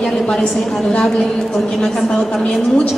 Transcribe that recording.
Ella le parece adorable, con quien ha cantado también muchas.